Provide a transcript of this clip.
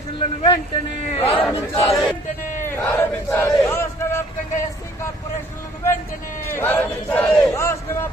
వెంటనే, వెంటనే. రాష్ట్ర వ్యాప్తంగా ఎస్సీ కార్పొరేషన్లను వెంటనే. రాష్ట్ర.